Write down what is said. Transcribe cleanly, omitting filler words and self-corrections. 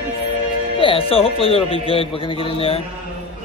Yeah, so hopefully it'll be good. We're going to get in there.